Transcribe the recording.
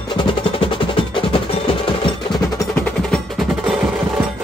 (no speech)